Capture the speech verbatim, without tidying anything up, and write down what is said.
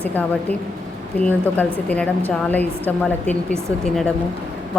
కాబట్టి పిల్లలతో కలిసి తినడం చాలా ఇష్టం. వాళ్ళకి తినిపిస్తూ తినడము.